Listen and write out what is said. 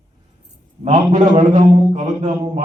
నాకు కూడా వెళదాము, కలుద్దాము.